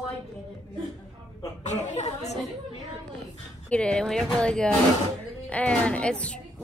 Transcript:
And we did really good, and it's.